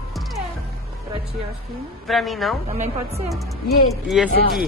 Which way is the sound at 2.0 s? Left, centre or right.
Centre.